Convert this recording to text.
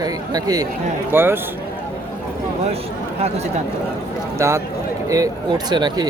নাকি? হ্যাঁ। বয়স? বয়স ফাঁক হচ্ছে, দাঁত। দাঁত উঠছে নাকি?